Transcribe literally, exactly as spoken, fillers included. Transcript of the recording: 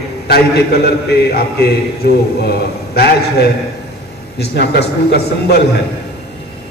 Tie के colour पे, आपके जो बैज है जिसमें आपका स्कूल का सिंबल है।